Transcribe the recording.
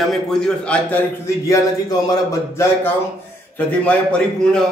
અમે કોઈ દિવસ આજ તારીખ સુધી જ્યાં નથી તો અમારા બધા કામ સધીમાએ પરિપૂર્ણ.